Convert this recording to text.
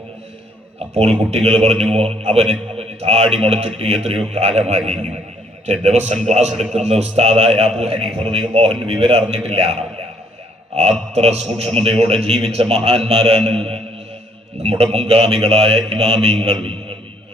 അപ്പോൾ കുട്ടികൾ പറഞ്ഞു, അവന് താടി മുളച്ചിട്ട് എത്രയോ കാലമായി, പക്ഷെ ദിവസം ക്ലാസ് എടുക്കുന്ന ഉസ്താദായ അബൂ ഹനീഫ റളിയല്ലാഹു അൻഹു വിവരം അറിഞ്ഞിട്ടില്ല. അത്ര സൂക്ഷ്മതയോടെ ജീവിച്ച മഹാന്മാരാണ് നമ്മുടെ മുൻഗാമികളായ ഇമാമിങ്ങൾ.